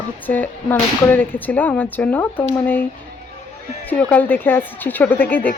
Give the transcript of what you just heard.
হচ্ছে মানত করে রেখেছিল আমার জন্য। তো মানে চিরকাল দেখে আসছি, ছোটো থেকেই।